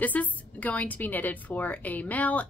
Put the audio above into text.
This is going to be knitted for a male.